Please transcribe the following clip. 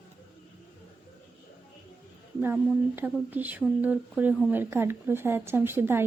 ব্রাহ্মণ ঠাকুর কি সুন্দর করে হোমের কাঠগুলো সাজাচ্ছে, আমি শুধু দাঁড়িয়ে।